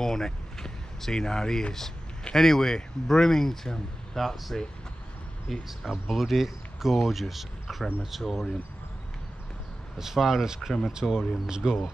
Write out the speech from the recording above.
Won't it? Seeing how he is. Anyway, Brimington, that's it. It's a bloody gorgeous crematorium. As far as crematoriums go.